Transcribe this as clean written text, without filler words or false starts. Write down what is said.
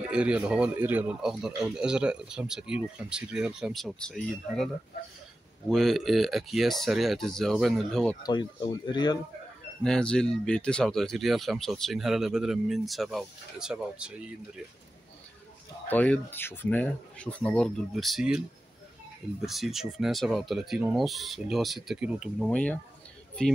الاريال هو الاريال الأخضر أو الأزرق، ال5 كيلو ب50 ريال 95 هللة. واكياس سريعة الذوبان اللي هو التايد أو الاريال نازل ب39 ريال 95 هللة بدلا من 97 ريال. التايد شفناه، شفنا برضو البرسيل، البرسيل شفناه 37 ونص اللي هو 6 كيلو 800. في.